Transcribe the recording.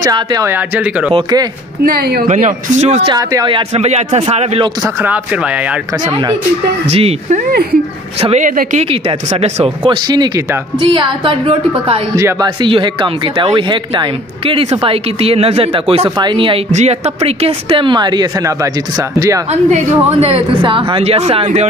चाहते आओ यार, जल्दी करो। ओके नहीं, ओके। वन्यो शूज चाहते आओ यार। सना भैया अच्छा सारा व्लॉग तुसा खराब करवाया यार, कसम नाल। जी सवेर दा की कीता है तुसा दसो? कुछ ही नहीं कीता। जी यार, तुहाडी रोटी पकाई। जी बस इहो एक काम कीता, वो भी एक टाइम। केड़ी सफाई कीती है? नजर तक कोई सफाई नहीं आई। जी तपड़ी किस टाइम मारी है सना बाजी तुसा? जी अंधे जो होंदे वे तुसा। हां जी असां अंधे।